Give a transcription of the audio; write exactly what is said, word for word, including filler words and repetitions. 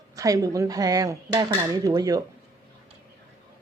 ไข่หมึกมันแพง ได้ขนาดนี้ถือว่าเยอะ